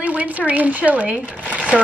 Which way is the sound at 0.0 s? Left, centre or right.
Right.